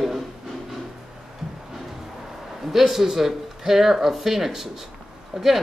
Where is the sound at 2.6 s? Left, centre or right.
Centre.